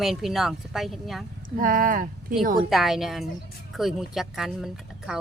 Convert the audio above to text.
แม่นพี่น้องสิไปเฮ็ดหยัง ค่ะ พี่ นี่ น้อง ผู้ตายเนี่ยอันเคยฮู้จักกันมันเขา